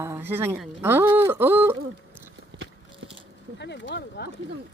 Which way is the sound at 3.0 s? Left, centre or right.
Right.